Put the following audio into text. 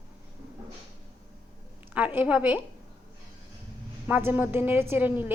আর এভাবে মাঝে মধ্যে নেড়ে চেড়ে নিলে।